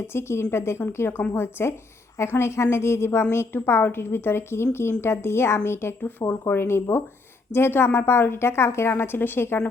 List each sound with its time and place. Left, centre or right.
0.1 s a woman's voice: left